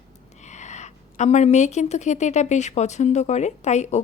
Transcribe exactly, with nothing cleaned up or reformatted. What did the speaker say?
আমার মেয়ে কিন্তু খেতে এটা বেশ পছন্দ করে, তাই ও।